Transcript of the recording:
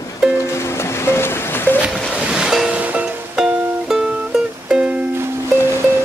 (no speech)